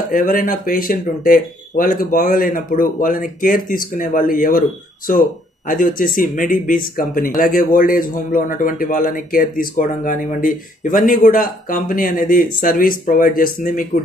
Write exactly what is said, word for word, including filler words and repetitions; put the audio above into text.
ఎవరైనా పేషెంట్ ఉంటే వాళ్ళకి బాగోలేనప్పుడు వాళ్ళని కేర్ తీసుకునే వాళ్ళు ఎవరు? సో అది వచ్చేసి మెడిబీస్ కంపెనీ. అలాగే ఓల్డ్ ఏజ్ హోమ్లో ఉన్నటువంటి వాళ్ళని కేర్ తీసుకోవడం కానివ్వండి, ఇవన్నీ కూడా కంపెనీ అనేది సర్వీస్ ప్రొవైడ్ చేస్తుంది మీకు.